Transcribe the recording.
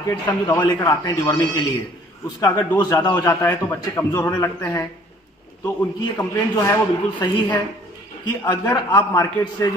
Market से हम जो दवा लेकर आते हैं डिवॉर्मिंग के लिए, उसका अगर डोज ज़्यादा हो जाता है तो बच्चे कमज़ोर होने लगते हैं। तो उनकी ये कंप्लेंट जो है वो बिल्कुल सही है कि अगर आप मार्केट से।